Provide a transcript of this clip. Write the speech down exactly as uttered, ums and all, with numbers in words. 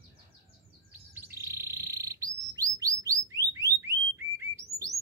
(no speech)